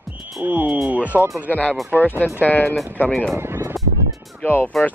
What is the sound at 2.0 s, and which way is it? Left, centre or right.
Speech, left.